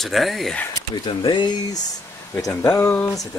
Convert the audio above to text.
Today, we've done these, we've done those, we've done